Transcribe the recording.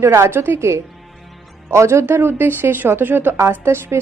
রাজ্য থেকে অযোধ্যার উদ্দেশ্যে শত শত আস্থা।